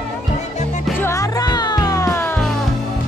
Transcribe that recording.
Juara.